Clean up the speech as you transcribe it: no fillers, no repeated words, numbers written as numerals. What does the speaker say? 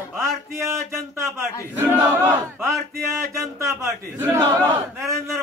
Bharatiya Janata party जिंदाबाद। Bharatiya Janata party जिंदाबाद। नरेंद्र।